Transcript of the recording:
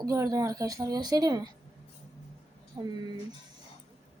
Gördüm arkadaşlar. Göstereyim mi?